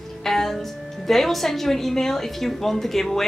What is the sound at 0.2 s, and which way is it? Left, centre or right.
A woman's voice, centre.